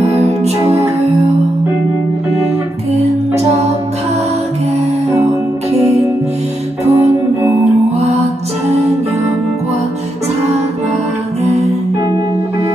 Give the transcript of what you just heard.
춤을 춰요. 끈적하게 엉킨 분노와 체념과 사랑에.